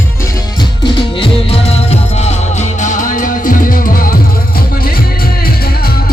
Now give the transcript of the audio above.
હે મારા ગોગાજીના આશીર્વાદ અમને.